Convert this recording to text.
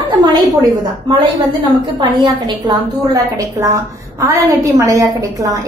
அந்த மழை பொழிவு தான். மழை வந்து நமக்கு பனியா கிடைக்கலாம், தூறலா கிடைக்கலாம், ஆலங்கட்டி மழையா கிடைக்கலாம்.